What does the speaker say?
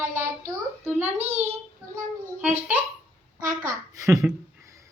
मला तू. तुला मी. तुला मी. हॅशटॅग. काका.